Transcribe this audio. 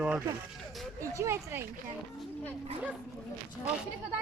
2 metreyim.